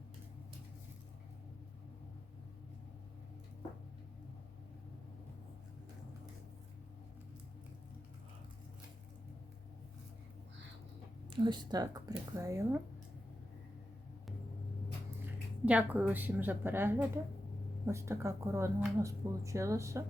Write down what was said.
Ось так приклеїла. Дякую усім за перегляди. Ось така корона у нас вийшла.